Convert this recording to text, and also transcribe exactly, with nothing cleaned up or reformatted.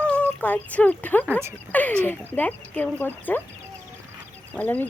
কচ্ছপটা। আছে তো, আছে তো। দেখ কেমন করছে, বলে আমি।